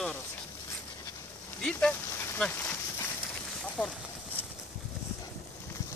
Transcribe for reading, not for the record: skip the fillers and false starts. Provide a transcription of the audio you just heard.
Зараз. Віта, на. Апорт.